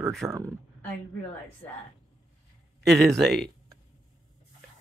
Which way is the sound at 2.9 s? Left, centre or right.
Centre.